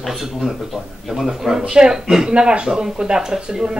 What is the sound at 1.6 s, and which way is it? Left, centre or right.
Speech, centre.